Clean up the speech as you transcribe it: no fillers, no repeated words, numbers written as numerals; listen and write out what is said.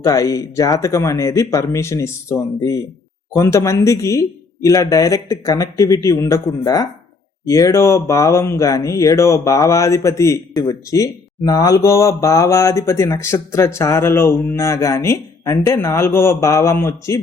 అవుతాయి. జాతకం అనేది పర్మిషన్ ఇస్తుంది. కొంతమందికి ఇలా డైరెక్ట్ కనెక్టివిటీ ఉండకుండా ఏడవ భావం కానీ ఏడవ భావాధిపతి వచ్చి నాలుగవ భావాధిపతి నక్షత్ర చారలో ఉన్నా కానీ, అంటే నాలుగవ భావం వచ్చి